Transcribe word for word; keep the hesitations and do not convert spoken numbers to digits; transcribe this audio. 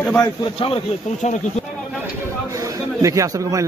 भाई सुरक्षा में रखिए, सुरक्षा में रखिए। देखिए आप सभी को मैं।